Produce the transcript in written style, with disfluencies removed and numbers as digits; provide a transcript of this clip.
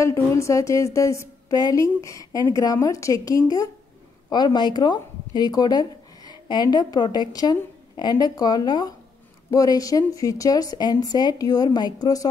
Tools such as the spelling and grammar checking or MacroRecorder and protection and collaboration features and set your Microsoft.